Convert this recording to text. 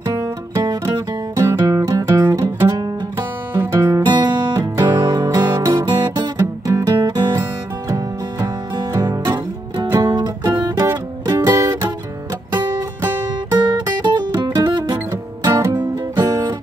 (no speech)